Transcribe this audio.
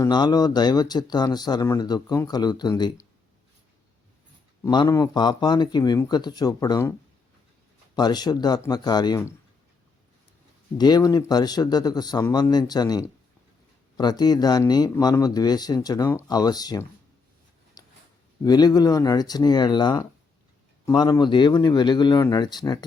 నాలో దైవ చిత్తానుసారమైన దుఃఖం కలుగుతుంది. మనము పాపానికి విముఖత చూపడం పరిశుద్ధాత్మ కార్యం. దేవుని పరిశుద్ధతకు సంబంధించని ప్రతి దాన్ని మనము ద్వేషించడం అవశ్యం. వెలుగులో నడిచిన యెడల మనము దేవుని వెలుగులో నడిచినట్లు.